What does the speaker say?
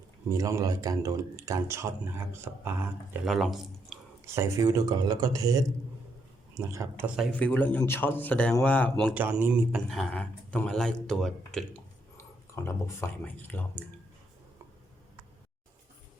มีร่องรอยการโดนการช็อตนะครับ spark เดี๋ยวเราลอง ใส่ฟิวส์ดูก่อนแล้วก็ test นะครับ ถ้าใส่ฟิวส์แล้วยังช็อตแสดงว่าวงจรนี้มีปัญหาต้องมาไล่ตัวจุด ของระบบไฟใหม่อีกรอบหนึ่ง